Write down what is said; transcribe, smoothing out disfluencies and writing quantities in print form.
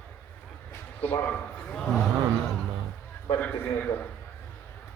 সুবহানাল্লাহ। বাড়িতে নিয়ে যান।